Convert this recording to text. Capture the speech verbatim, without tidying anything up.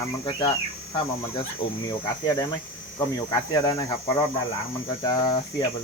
มันก็จะถ้ามันมันจะมีโอกาสเสียได้ไหมก็มีโอกาสเสียได้นะครับปรอดด้านหลังมันก็จะเสียไป